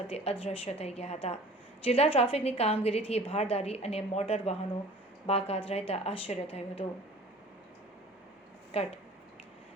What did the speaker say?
અદૃશ્ય થઈ ગયા હતા. જિલ્લા ટ્રાફિકની કામગીરીથી ભારદારી અને મોટર વાહનો બાકાત રહેતા આશ્ચર્ય થયું હતું. કટ.